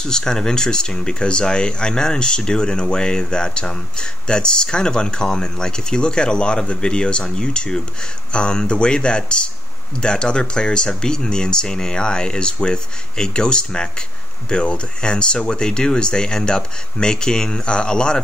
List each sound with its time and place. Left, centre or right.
0.0 s speech: centre